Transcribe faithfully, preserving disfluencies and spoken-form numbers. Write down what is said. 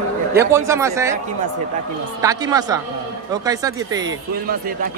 ये कौन सा मासा है? टाकी मासे, टाकी मासे. टाकी मासा. तो कैसा देते ये? सोयल मासे, टाकी.